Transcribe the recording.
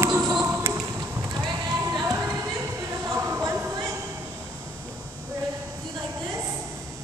All right, guys, now what we're gonna do, we're gonna hop on one foot. We're gonna do like this.